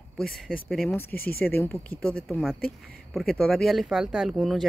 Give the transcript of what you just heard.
Pues esperemos que sí se dé un poquito de tomate, porque todavía le falta a algunos. Ya.